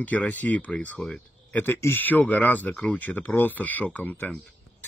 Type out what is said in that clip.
России происходит. Это еще гораздо круче, это просто шок-контент.